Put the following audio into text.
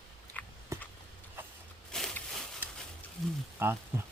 Qab.